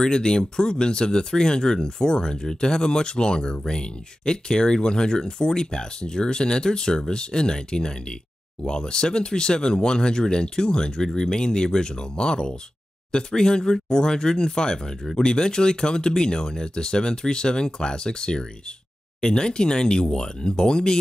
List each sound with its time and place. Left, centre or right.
0.0 s speech: centre